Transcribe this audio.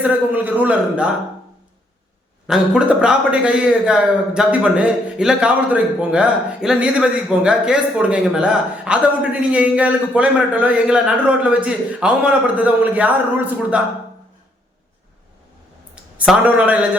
பேசுறதுக்கு உங்களுக்கு ரூலர் இருந்தா? நாங்கள் கொடுத்த ப்ராப்பர்ட்டியை ஜப்தி பண்ணு, இல்லை காவல்துறைக்கு போங்க, இல்லை நீதிபதிக்கு போங்க, கேஸ் போடுங்க எங்கள் மேலே. அதை விட்டுட்டு நீங்கள் எங்களுக்கு கொலை மிரட்டலோ எங்களை நடு ரோட்டில் வச்சு அவமானப்படுத்துறதை உங்களுக்கு யார் ரூல்ஸ் கொடுத்தா? சான்றோர் நாடா இளைஞர்.